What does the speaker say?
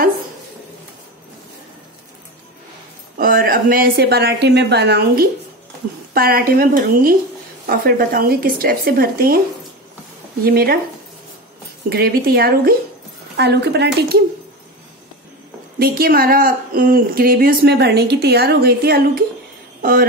और अब मैं इसे पराठे में बनाऊंगी, पराठे में भरूंगी और फिर बताऊंगी किस टाइप से भरते हैं। ये मेरा ग्रेवी तैयार हो गई आलू के पराठे की। देखिए हमारा ग्रेवी उसमें भरने की तैयार हो गई थी आलू की। और